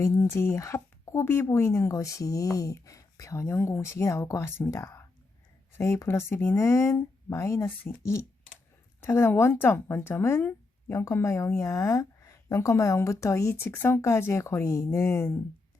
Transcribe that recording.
왠지 합곱이 보이는 것이 변형 공식이 나올 것 같습니다. 그래서 a 플러스 b는 마이너스 2. 자, 그 다음 원점은 0,0이야. 0,0부터 이 직선까지의 거리는